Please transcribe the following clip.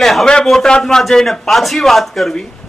હવે બોટાદમાં જઈને પાછી વાત કરવી.